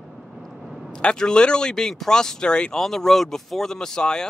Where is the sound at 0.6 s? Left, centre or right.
Centre.